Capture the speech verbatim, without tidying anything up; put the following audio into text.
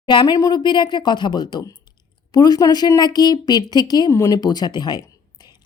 গ্রামের মুরব্বীরা একটা কথা বলতো, পুরুষ মানুষের নাকি পেট থেকে মনে পৌঁছাতে হয়।